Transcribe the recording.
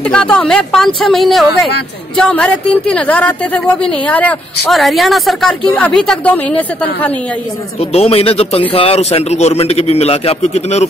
का तो हमें 5-6 महीने हो गए, जो हमारे 3-3 हजार आते थे वो भी नहीं आ रहे, और हरियाणा सरकार की अभी तक 2 महीने से तनख्वाह नहीं आई है। तो 2 महीने जब तनख्वाह और सेंट्रल गवर्नमेंट के भी मिला के आपको कितने रुपए?